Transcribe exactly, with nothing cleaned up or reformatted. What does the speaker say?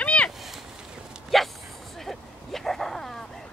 Come here. Yes! Yeah!